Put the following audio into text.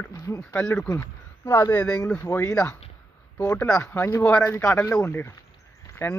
കല്ലെടുക്കുന്നു. നിങ്ങളത് ഏതെങ്കിലും പുഴയിലാ തോട്ടിലാ അഞ്ഞു പോരാ കടലിൽ കൊണ്ടിടും.